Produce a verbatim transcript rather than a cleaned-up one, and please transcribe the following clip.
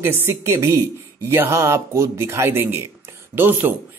के सिक्के भी यहां आपको दिखाई देंगे। दोस्तों,